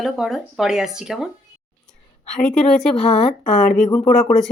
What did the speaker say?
চলো পরে আসছি, কেমন? হাঁড়িতে রয়েছে ভাত আর বেগুন পোড়া করেছে।